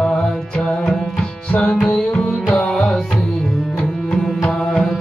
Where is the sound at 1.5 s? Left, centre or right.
Left.